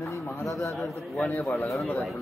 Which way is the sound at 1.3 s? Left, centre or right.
Left.